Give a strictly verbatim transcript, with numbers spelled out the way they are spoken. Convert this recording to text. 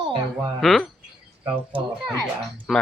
แต่ว่า หืม เราก็พยายาม